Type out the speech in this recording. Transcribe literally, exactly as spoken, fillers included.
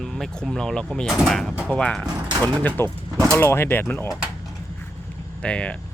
ไม่คุมเราเราก็ไม่อยากมาครับ เพราะว่าฝนมันจะตก เราก็รอให้แดดมันออก แต่